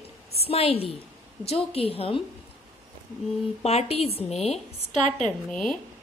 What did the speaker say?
Smiley, जो कि हम पार्टीज में, स्टार्टर में।